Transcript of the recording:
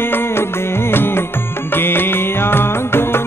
खेलेंगे आंगन।